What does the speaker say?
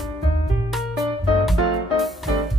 (no speech)